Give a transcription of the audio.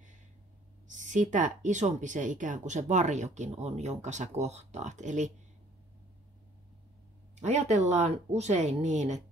Sitä isompi se ikään kuin se varjokin on, jonka sä kohtaat. Eli ajatellaan usein niin, että